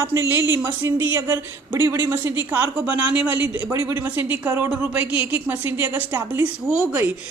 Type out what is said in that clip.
आपने ले ली मशीनरी, अगर बड़ी बड़ी मशीनरी कार को बनाने वाली बड़ी बड़ी मशीनरी करोड़ों रुपए की एक एक मशीनरी अगर स्टैब्लिश हो गई।